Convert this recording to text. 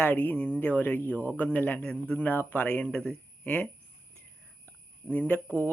നിന്റെ ഓരോ യോഗം എന്നല്ലാണ്ട് എന്തെന്നാ പറയേണ്ടത്? നിന്റെ.